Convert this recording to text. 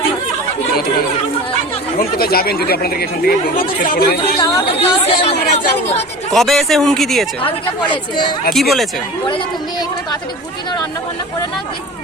এখন কোথায় যাবেন যদি আপনাদেরকে এখান থেকে উচ্ছেদ করে দেয়? কবে এসে হুমকি দিয়েছে? আজকে বলেছে। কি বলেছে? বলেছে তুমি এখানে তাড়াতাড়ি গুটিয়ে নাও, রান্না ফান্না করে না।